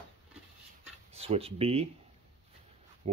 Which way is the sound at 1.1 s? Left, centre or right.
Centre.